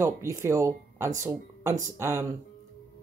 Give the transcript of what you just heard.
Help you feel.